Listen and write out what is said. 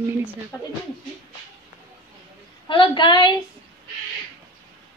Minutes na. Hello guys.